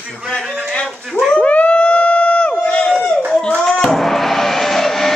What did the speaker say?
Congrats to Appleton. Woo!